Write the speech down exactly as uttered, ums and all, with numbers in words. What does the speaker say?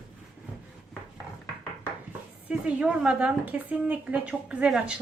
Sizi yormadan kesinlikle çok güzel açılıyor.